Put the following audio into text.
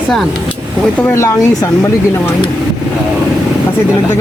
Saan? Kung ito ay langisan, mali ginawa niya. Kasi dinagdagan.